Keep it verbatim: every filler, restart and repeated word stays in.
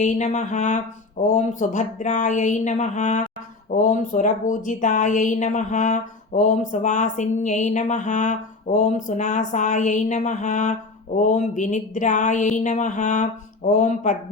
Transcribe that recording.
నమః. ఓం సుభద్రాయై నమః. ఓం సురపూజితాయై నమః. ఓం సువాసిన్యై నమః. ఓం సునాసాయై నమః. ఓం వినిద్రాయై నమః. ఓం పద్మ.